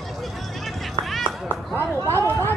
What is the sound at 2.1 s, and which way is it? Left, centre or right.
Chatter, left.